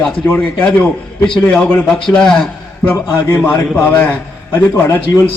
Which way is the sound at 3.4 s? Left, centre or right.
Centre.